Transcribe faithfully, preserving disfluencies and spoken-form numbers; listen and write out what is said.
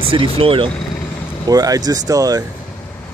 City, Florida, where I just uh,